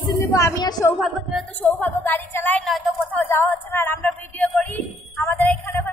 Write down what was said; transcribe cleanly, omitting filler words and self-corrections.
নেবো আমি আর সৌভাগ্য, যেহেতু সৌভাগ্য গাড়ি চালায়, নয়তো কোথাও যাওয়া হচ্ছে না। আর আমরা ভিডিও করি। আমাদের এখানে।